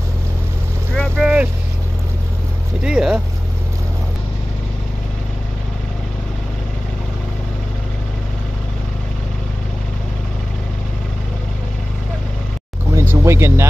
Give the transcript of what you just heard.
Rubbish! You dear? Coming into Wigan now.